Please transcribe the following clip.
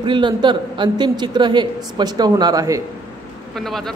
एप्रिलनंतर अंतिम चित्र हे स्पष्ट होणार आहे. उत्पन्न बाजार.